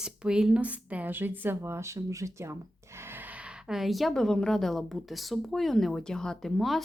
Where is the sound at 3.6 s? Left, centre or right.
Centre.